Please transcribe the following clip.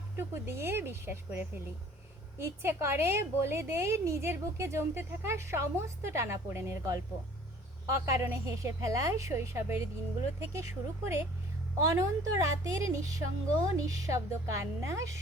সবটুকু দিয়ে বিশ্বাস করে ফেলি। ইচ্ছে করে বলে দেই নিজের বুকে জমতে থাকা সমস্ত টানাপোড়েনের গল্প। অকারণে হেসে ফেলা শৈশবের দিনগুলো থেকে শুরু করে অনন্ত রাতের নিঃসঙ্গ নিঃশব্দ কান্না।